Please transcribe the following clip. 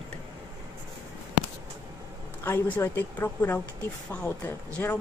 Aí você vai ter que procurar o que te falta. Geralmente.